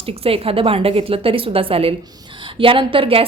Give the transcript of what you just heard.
नॉनस्टिकचं एखादं भांडं घेतलं तरीसुद्धा चालेल. यानंतर गॅस